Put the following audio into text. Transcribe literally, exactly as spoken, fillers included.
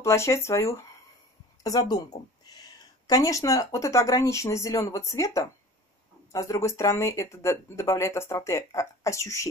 Воплощать свою задумку. Конечно, вот эта ограниченность зеленого цвета, а с другой стороны, это добавляет остроты ощущений.